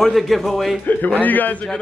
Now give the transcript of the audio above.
For the giveaway. One of you guys are going